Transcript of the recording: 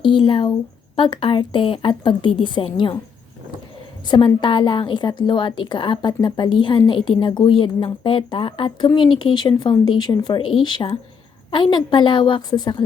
Ilaw, pag-arte at pagdidisenyo. Samantala, ang ikatlo at ikaapat na palihan na itinaguyod ng PETA at Communication Foundation for Asia ay nagpalawak sa